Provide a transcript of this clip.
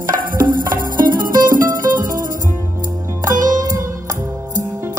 (no speech)